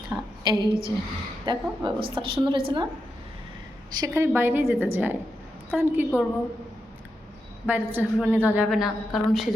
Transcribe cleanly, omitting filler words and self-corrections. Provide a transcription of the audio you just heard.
এই যে দেখো ব্যবস্থাটা সুন্দর হয়েছে না? সেখানে বাইরে যেতে চায়, তখন কী করবো? বাইরে নিয়ে যাওয়া যাবে না, কারণ সে।